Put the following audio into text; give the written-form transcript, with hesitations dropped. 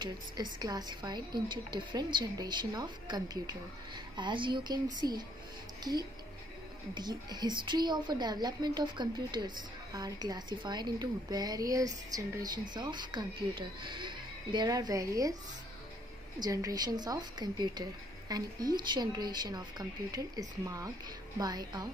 Is classified into different generation of computer. As you can see, the history of a development of computers are classified into various generations of computer. There are various generations of computer, and each generation of computer is marked by a